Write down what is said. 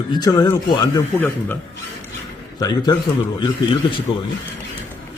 2,000원 해놓고 안 되면 포기하겠습니다. 자, 이거 대각선으로 이렇게 칠 거거든요.